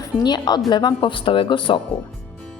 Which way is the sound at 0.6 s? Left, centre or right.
Left.